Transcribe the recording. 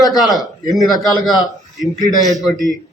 ఎన్ని రకాలుగా ఇంప్లీడ్ అయ్యేటువంటి.